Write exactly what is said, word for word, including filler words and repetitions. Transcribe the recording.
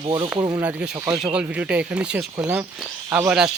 বড় করবো না, আজকে সকাল সকাল ভিডিওটা এখানেই শেষ করলাম। আবার।